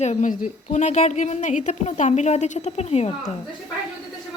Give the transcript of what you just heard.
म्हणजे पुन्हा गाडगे म्हणून नाही, इथं पण होतं, आंबीलवाद्याच्या तर पण हे वाटतं. जसे पाहिजे होते तसे.